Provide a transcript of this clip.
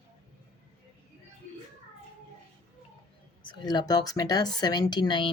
So இதில் அப்ராக்சிமேட்டாக 79.